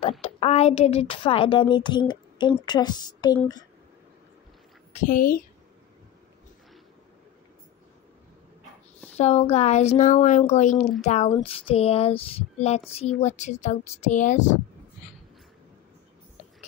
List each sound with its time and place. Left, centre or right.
0.2 s a woman's voice: left
5.0 s a woman's voice: left
9.1 s speech: left